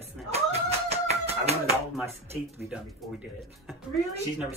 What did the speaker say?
Yes, ma'am. I wanted all of my teeth to be done before we did it. Really? She's never